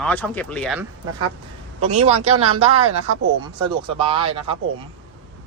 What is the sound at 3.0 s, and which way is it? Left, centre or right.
Speech, right.